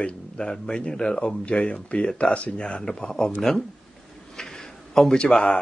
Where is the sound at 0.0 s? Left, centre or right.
Centre.